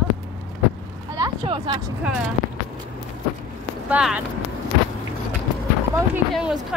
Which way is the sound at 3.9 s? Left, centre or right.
Centre.